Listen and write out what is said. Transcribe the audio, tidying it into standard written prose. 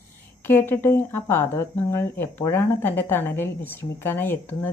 കേട്ടിട്ട് ആ പാദപത്മങ്ങൾ എപ്പോഴാണ് തന്റെ തണലിൽ വിശ്രമിക്കാനായി എത്തുന്നത്?